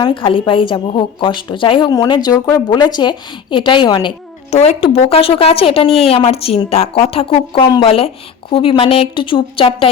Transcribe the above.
আমি খালি পায়েই যাবো, হোক কষ্ট। যাই হোক, মনে জোর করে বলেছে, এটাই অনেক। তো একটু বোকা শোকা আছে, এটা নিয়েই আমার চিন্তা। কথা খুব কম বলে, খুবই মানে একটু চুপচাপ।